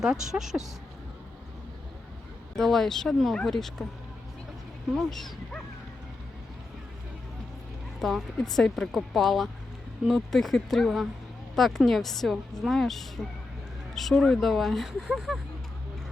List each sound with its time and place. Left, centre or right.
0.0 s a woman's voice: centre
2.6 s a woman's voice: centre
4.9 s speech: centre
8.0 s a woman's voice: centre